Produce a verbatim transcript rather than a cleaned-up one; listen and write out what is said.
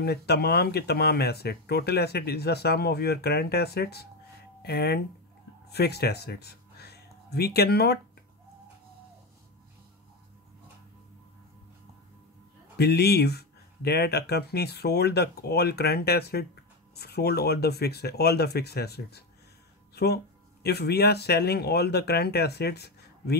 हमने तमाम के तमाम asset, total asset is the sum of your current assets and fixed assets. We cannot believe that a company sold the all current asset, sold all the fixed all the fixed assets. So if we are selling all the current assets, we